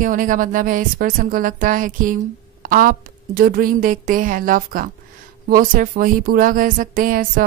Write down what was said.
होने का मतलब है इस पर्सन को लगता है कि आप जो ड्रीम देखते हैं लव का, वो सिर्फ वही पूरा कर सकते हैं। सो।